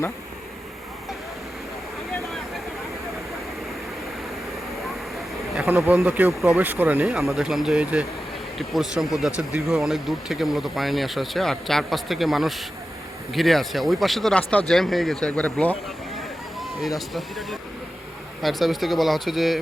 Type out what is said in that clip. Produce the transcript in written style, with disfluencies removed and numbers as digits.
না, এখনও পর্যন্ত কেউ প্রবেশ করেনি। আমরা দেখলাম যে এই যে একটি পরিশ্রম করে যাচ্ছে, দীর্ঘ অনেক দূর থেকে মূলত পানি নিয়ে আসা হচ্ছে, আর চারপাশ থেকে মানুষ ঘিরে আছে। ওই পাশে তো রাস্তা জ্যাম হয়ে গেছে, একবারে ব্লক এই রাস্তা। ফায়ার সার্ভিস থেকে বলা হচ্ছে যে